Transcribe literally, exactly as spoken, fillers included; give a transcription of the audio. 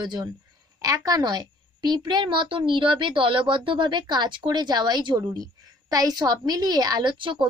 প্রয়োজন। একা নয়, পিঁপড়ের মতো নীরবে দলবদ্ধভাবে কাজ করে যাওয়াই জরুরি। তাই সব মিলিয়ে আলোচ্য।